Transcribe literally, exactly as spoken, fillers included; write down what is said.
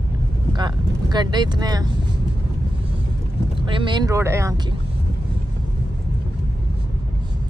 गड्ढे इतने हैं और ये मेन रोड है यहाँ की।